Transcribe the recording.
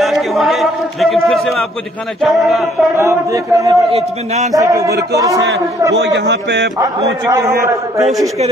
के होंगे। लेकिन फिर से मैं आपको दिखाना चाहूंगा, आप देख रहे हैं बड़े इत्मीनान से जो वर्कर्स हैं वो यहाँ पे पहुंच चुके हैं। कोशिश करें।